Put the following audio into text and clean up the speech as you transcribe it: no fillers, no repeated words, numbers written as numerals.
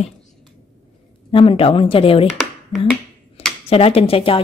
Đó, mình trộn lên cho đều đi. Đó. Sau đó Trinh sẽ cho.